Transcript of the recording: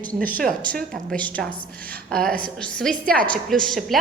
Не ш, а ч там весь час. Свистяче плюс шипляче.